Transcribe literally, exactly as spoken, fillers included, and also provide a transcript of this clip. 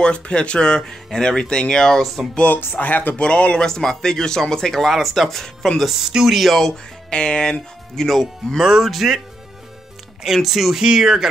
Picture and everything else, some books. I have to put all the rest of my figures, so I'm gonna take a lot of stuff from the studio and, you know, merge it into here. Got